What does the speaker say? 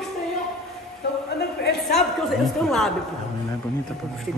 Gostei, ó. Então, ele sabe que eu tenho lábio, pô. Ela é bonita, pô.